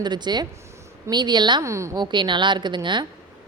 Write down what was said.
வந்துருச்சு. மீதியெல்லாம் ஓகே, நல்லா இருக்குதுங்க.